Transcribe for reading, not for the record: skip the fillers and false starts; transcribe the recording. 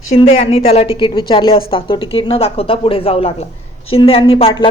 शिंदे यांनी त्याला तिकीट विचारले असता तो तिकीट न दाखवता पुढे जाऊ लागला. शिंदे यांनी पाठलाग.